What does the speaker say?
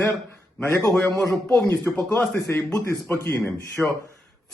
На якого я можу повністю покластися і бути спокійним, що